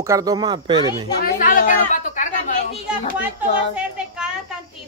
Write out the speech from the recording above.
Buscar dos más, espéreme. No sabe que nos va a tocar, También diga cuánto va a ser de cada cantidad.